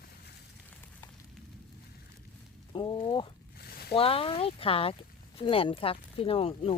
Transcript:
โอ้ ว้าย ขาแน่นคักพี่น้อง หนู